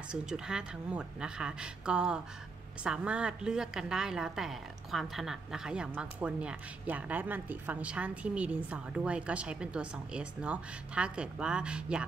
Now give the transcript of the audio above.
0.5 ทั้งหมดนะคะ ก็ สามารถเลือกกันได้แล้วแต่ความถนัดนะคะ อย่างบางคนเนี่ยอยากได้multifunction ที่มีดินสอด้วยก็ใช้เป็นตัว 2S เนาะ ถ้าเกิดว่าอยาก